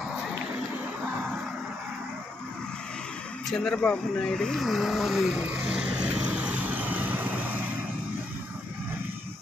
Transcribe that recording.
చంద్రబాబు నాయుడు ఇది.